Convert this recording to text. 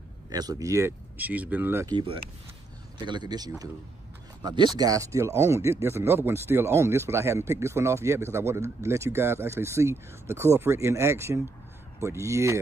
As of yet, she's been lucky, but take a look at this, YouTube. Now, this guy's still on. There's another one still on this, but I hadn't picked this one off yet because I wanted to let you guys actually see the culprit in action. But yeah.